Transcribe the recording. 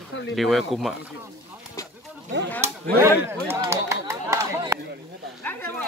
လေးဝဲ 9 မှတ်။